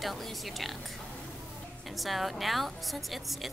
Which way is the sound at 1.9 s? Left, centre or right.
Centre.